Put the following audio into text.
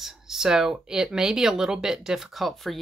So it may be a little bit difficult for you.